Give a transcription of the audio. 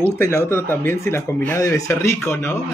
Gusta y la otra también, si las combinás debe ser rico, ¿no?